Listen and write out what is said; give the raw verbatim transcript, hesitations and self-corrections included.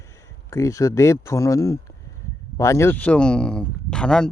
그래서 내포는 완효성 단한.